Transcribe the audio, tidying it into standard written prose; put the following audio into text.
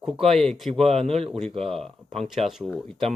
국가의 기관을 우리가 방치할 수 있단.